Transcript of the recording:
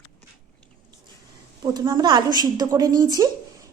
প্রথমে আমরা আলু সিদ্ধ করে নিয়েছি।